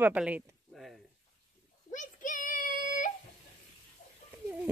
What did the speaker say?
Papalito. Whisky.